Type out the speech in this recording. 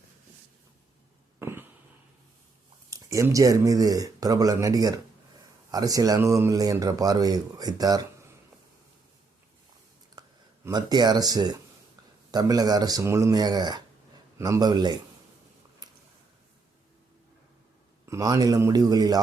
எம்ஜிஆர் மீது பிரபல நடிகர் அரசியல் அனுபவமில்லை என்ற பார்வையை வைத்தார். மத்திய அரசு தமிழக அரசு முழுமையாக நம்பவில்லை. மாநில முடிவுகளில்.